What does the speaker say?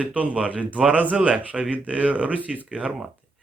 Тонн важить, два рази легша від російської гармати.